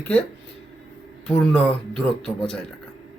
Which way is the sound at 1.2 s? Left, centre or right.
Centre.